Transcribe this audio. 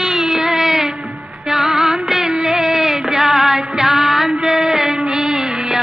है, चांद ले जा चांदनी।